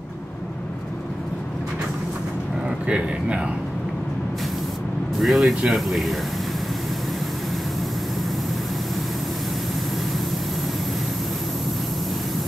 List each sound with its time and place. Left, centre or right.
2.9 s a man's voice: centre
5.2 s speech: centre